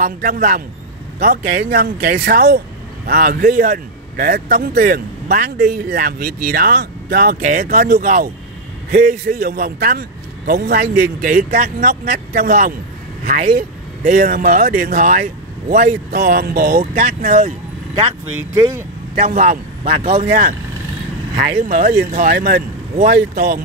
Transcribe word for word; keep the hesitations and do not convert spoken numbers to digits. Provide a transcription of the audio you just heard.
Phòng trong vòng có kẻ nhân kẻ xấu à, ghi hình để tống tiền bán đi làm việc gì đó cho kẻ có nhu cầu. Khi sử dụng phòng tắm cũng phải nhìn kỹ các ngóc ngách trong phòng. Hãy điện mở điện thoại quay toàn bộ các nơi, các vị trí trong phòng bà con nha. Hãy mở điện thoại mình quay toàn.